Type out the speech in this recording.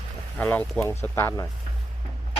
เอาลองควงสตาร์ทหน่อย